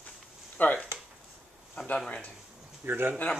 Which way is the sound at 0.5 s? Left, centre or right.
Left.